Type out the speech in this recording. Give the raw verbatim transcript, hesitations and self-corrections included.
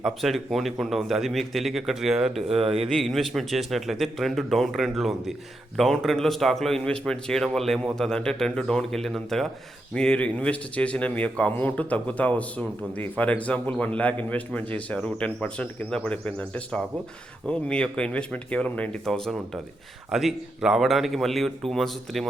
Up సైడ్కి పోనీకుండా ఉంది. అది మీకు తెలియక ఇక్కడ ఇది ఇన్వెస్ట్మెంట్ చేసినట్లయితే ట్రెండ్ డౌన్ ట్రెండ్లో ఉంది. డౌన్ ట్రెండ్లో స్టాక్లో ఇన్వెస్ట్మెంట్ చేయడం వల్ల ఏమవుతుంది అంటే ట్రెండ్ డౌన్కి వెళ్ళినంతగా మీరు ఇన్వెస్ట్ చేసిన మీ యొక్క అమౌంట్ తగ్గుతూ వస్తూ ఉంటుంది. For example one lakh investment చేశారు, టెన్ పర్సెంట్ కింద పడిపోయిందంటే స్టాకు మీ యొక్క ఇన్వెస్ట్మెంట్ కేవలం నైంటీ థౌసండ్ ఉంటుంది. అది రావడానికి మళ్ళీ two months three.